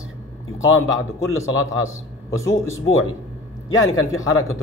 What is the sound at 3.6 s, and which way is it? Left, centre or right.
Speech, left.